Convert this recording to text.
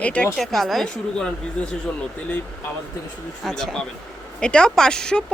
এটা একটা কালার। শুরু করেন বিজনেসের জন্য, তাহলেই আমাদের থেকে সুযোগ সুবিধা পাবেন। এটাও 500।